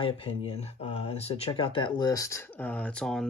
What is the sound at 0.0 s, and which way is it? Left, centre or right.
Speech, centre.